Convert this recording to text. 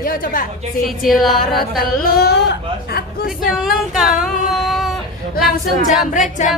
Yo coba. Siji loro telu, aku seneng kamu. Langsung jambret.